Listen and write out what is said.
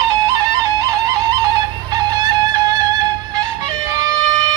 (no speech)